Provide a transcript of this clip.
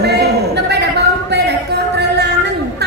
នៅពេលដែលបងពេលដែលកោះត្រូវឡានហ្នឹង។